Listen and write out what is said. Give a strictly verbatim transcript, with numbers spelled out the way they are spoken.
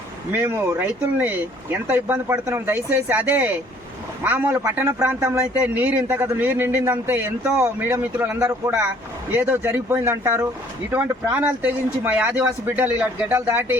మేము రైతుల్ని ఎంత ఇబ్బంది పడుతున్నాం. దయచేసి అదే మామూలు పట్టణ ప్రాంతంలో అయితే నీరు ఇంత కదా, నీరు నిండిందంటే ఎంతో మీడియా మిత్రులందరూ కూడా ఏదో జరిగిపోయింది అంటారు. ఇటువంటి ప్రాణాలు తెగించి మా ఆదివాసి బిడ్డలు ఇలాంటి గడ్డలు దాటి.